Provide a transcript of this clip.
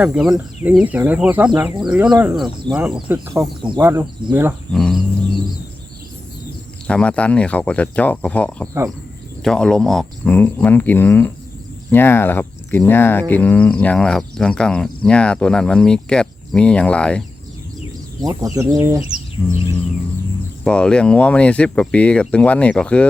เดี๋ยวมันได้ยินเสียงในโทรศัพท์นะเลี้ยวเลยมาทึกเข้าสู่บ้านเมละ ถ้ามาตันนี่เขาก็จะเจาะกระเพาะครับ ครับ เจาะอารมณ์ออกมันกินหญ้าแหละครับ กินหญ้ากินหยังแหละครับทั้งกั้งหญ้าตัวนั้นมันมีแก๊สมีอย่างหลาย หัวก็จะนี่ ก็เลี้ยงงัวมานี่10 กว่าปีกับถึงวันนี้ก็คือ